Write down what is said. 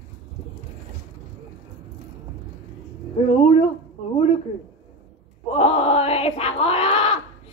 E agora? Agora que? Pois agora.